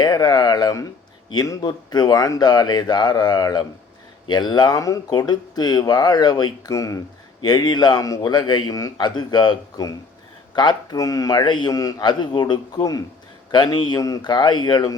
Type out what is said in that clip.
ஏராளம் இன்புற்று வாழ்ந்தாலே தாராளம். எல்லாமும் கொடுத்து வாழ வைக்கும் எழிலாம் உலகையும் அது காக்கும். காற்றும் மழையும் அது கொடுக்கும் கனியும் காய்களும்.